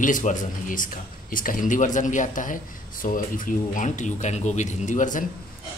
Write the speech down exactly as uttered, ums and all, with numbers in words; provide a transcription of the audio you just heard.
English version है ये इसका। इसका हिंदी वर्जन भी आता है। So if you want, you can go with Hindi version.